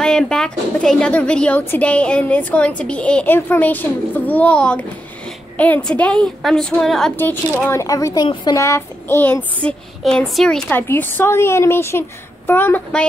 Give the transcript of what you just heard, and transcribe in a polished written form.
I am back with another video today, and it's going to be an information vlog. And today, I'm just want to update you on everything FNAF and series type. You saw the animation from my